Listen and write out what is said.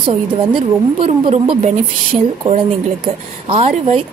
So இது வந்து ரொம்ப ரொம்ப ரொம்ப பெனிஃபிஷியல் குழந்தைங்களுக்கு. 6